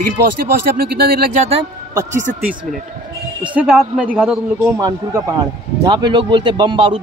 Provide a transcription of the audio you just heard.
लेकिन पहुँचते पहुँचते अपने को कितना देर लग जाता है, 25 से 30 मिनट। उससे बाद मैं दिखाता हूँ तुम लोग को मानखुर्द का पहाड़, जहाँ पे लोग बोलते हैं बम बारूद।